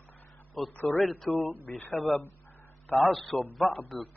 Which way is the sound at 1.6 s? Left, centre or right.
Left.